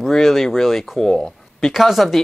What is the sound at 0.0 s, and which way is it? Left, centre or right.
Speech, centre.